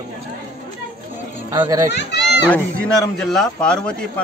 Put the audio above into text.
Okay, right. మాది విజయనగరం జిల్లా పార్వతీ.